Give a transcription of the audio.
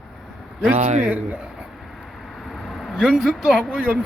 열심히 아이고. 연습도 하고.